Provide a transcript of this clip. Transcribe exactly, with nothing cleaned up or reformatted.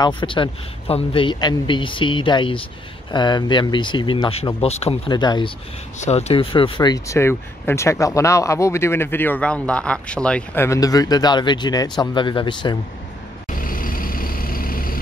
Alfreton from the N B C days, um, the N B C National Bus Company days. So do feel free to um, check that one out. I will be doing a video around that actually, um, and the route that that originates on very, very soon.